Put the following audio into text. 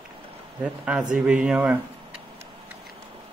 LED RGB nha các bạn.